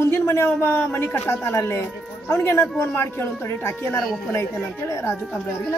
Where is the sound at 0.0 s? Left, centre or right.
Left.